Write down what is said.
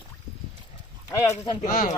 Ayo, tu cantik.